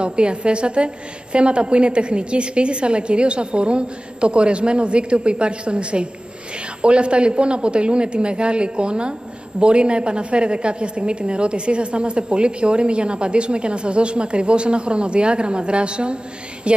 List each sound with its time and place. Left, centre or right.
0.0 s a woman's voice: right